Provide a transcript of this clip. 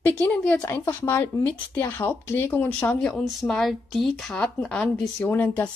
Beginnen wir jetzt einfach mal mit der Hauptlegung und schauen wir uns mal die Karten an, Visionen der